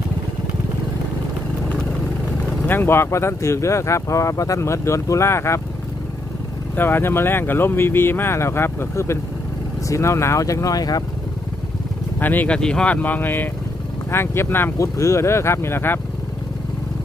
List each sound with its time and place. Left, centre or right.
2.6 s speech: left
6.7 s speech: left
12.2 s speech: left
12.5 s speech: centre; by 16.0 s left